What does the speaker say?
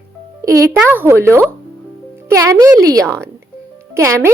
এটা হলো ক্যামেলিয়ন।